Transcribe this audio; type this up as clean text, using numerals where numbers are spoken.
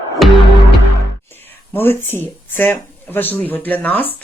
Молодці, це важливо для нас.